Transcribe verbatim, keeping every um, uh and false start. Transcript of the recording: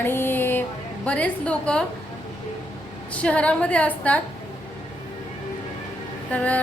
आणि बरेच लोक शहरामध्ये असतात. तर.